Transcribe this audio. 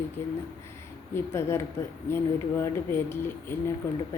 ഈ പകർപ്പ് ഞാൻ ഒരുപാട് പേരിൽ എന്നെക്കൊണ്ട്.